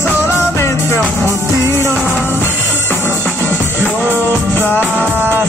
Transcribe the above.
Solamente un puntino lontano.